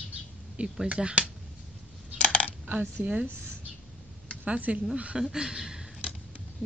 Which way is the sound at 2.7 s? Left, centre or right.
Right.